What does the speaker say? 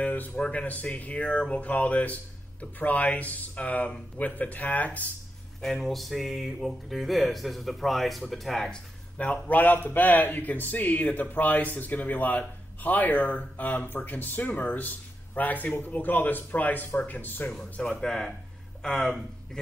Is we're going to see here, we'll call this the price with the tax, and we'll do this. This is the price with the tax. Now, right off the bat, you can see that the price is going to be a lot higher for consumers. Right? Actually, we'll call this price for consumers. How about that? You can